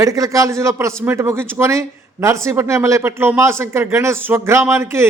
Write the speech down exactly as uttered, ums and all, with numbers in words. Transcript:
Medical కాలేజీలో press meet ముగించుకొని Narsipatnam MLA పెట్ల ఉమాశంకర్ గణేష్ స్వగ్రామానికి.